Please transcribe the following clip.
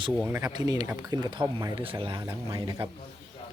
สวงนะครับที่นี่นะครับขึ้นกระท่อมไม้หรือศาลาหลังไม้นะครับ